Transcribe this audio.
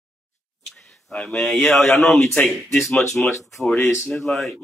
Like, man, yeah, I normally take this much before this. And it's like,